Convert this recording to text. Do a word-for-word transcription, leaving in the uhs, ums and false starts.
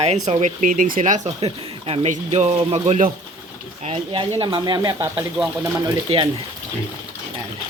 So wet feeding sila. So yan, medyo magulo. Ayan, yan yun na, mamaya maya papaliguan ko naman ulit yan. Yan.